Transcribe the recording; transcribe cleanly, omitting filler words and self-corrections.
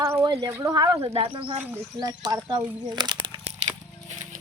ઓય લેબડો સારો છે, દાંતણ સારું દેખલા પાડતા હોય છે.